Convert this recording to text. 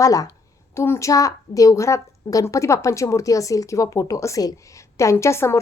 मला तुमच्या देवघरात गणपती बाप्पांची मूर्ती असेल किंवा फोटो असेल त्यांच्यासमोर.